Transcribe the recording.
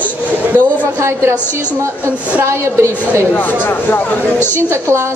De overheid racisme een vrije brief geeft. Sinterklaas.